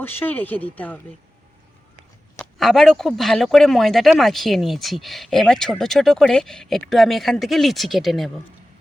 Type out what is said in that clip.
অবশ্যই রেখে দিতে হবে। আবারও খুব ভালো করে ময়দাটা মাখিয়ে নিয়েছি। এবার ছোট ছোট করে একটু আমি এখান থেকে লিচি কেটে নেব।